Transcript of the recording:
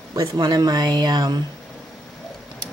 With one of my